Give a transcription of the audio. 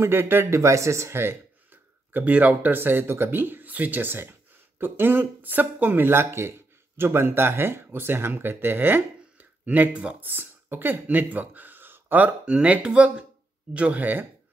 Intermediate devices है, कभी routers है तो कभी स्विचेस है। तो इन सब को मिला के जो बनता है उसे हम कहते हैं networks. Okay, network. और नेटवर्क जो है